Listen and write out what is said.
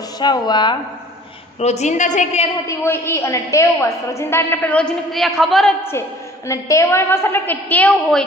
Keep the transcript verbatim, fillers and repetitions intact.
દર્શાવવા. રોજિંદા જે ક્રિયા થતી હોય એ અને ટેવવશ. રોજિંદા એટલે આપણે રોજની ક્રિયા ખબર જ છે અને ટેવવશ એટલે કે ટેવ હોય.